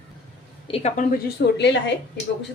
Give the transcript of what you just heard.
एक आपण भजी सोडलेला आहे, हे बघू शकता.